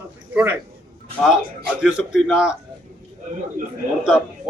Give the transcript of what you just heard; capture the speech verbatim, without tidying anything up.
જોડાય. આ આદ્યશક્તિના નોરતા.